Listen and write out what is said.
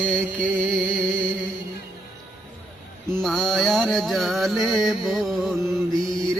কে মায়ার জালে বন্দি।